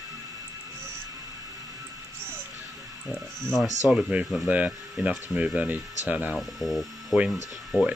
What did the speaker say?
Nice solid movement there, enough to move any turnout or point, or